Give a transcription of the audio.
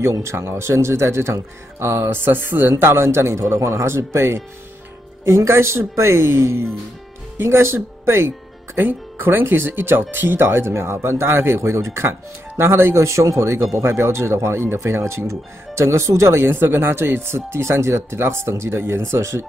用场啊，甚至在这场四人大乱战里头的话呢，他是被应该是被Krankis 一脚踢倒还是怎么样啊？反正大家可以回头去看。那他的一个胸口的一个博派标志的话，印得非常的清楚，整个塑胶的颜色跟他这一次第三集的 Deluxe 等级的颜色是。